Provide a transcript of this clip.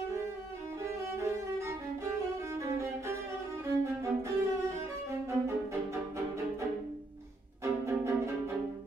(no speech)